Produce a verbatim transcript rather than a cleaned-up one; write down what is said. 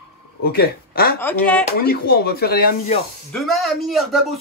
Ok, hein? Ok. On, on y croit, on va faire les un milliard. Demain, un milliard d'abos.